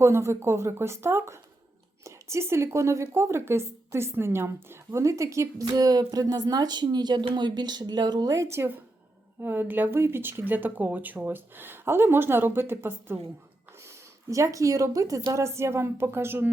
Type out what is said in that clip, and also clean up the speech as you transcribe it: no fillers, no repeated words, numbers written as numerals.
Силіконовий коврик ось так. Ці силіконові коврики з тисненням, вони такі предназначені, я думаю, більше для рулетів, для випічки, для такого чогось. Але можна робити пастилу. Як її робити, зараз я вам покажу.